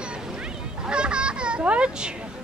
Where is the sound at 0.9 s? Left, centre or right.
Centre.